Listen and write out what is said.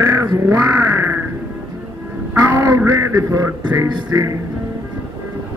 There's wine all ready for tasting.